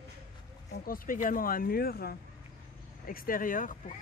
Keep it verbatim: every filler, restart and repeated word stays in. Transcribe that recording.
On construit également un mur extérieur pour